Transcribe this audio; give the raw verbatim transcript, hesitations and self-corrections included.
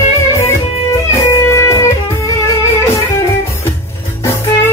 (no speech)